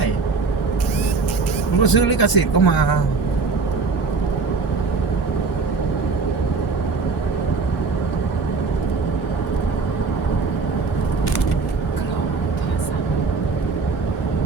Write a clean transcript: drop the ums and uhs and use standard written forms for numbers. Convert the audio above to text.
คุณก็ซื้อลิขสิทธิ์ก็มา คลองท่าสัง